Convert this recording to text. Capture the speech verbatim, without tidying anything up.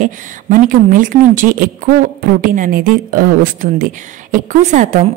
మనకి మిల్క్ నుంచి ఎక్కువ ప్రోటీన్ అనేది వస్తుంది. ఎక్కువ శాతం.